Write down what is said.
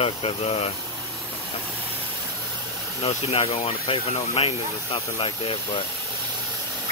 Cause I know she's not gonna want to pay for no maintenance or something like that, but.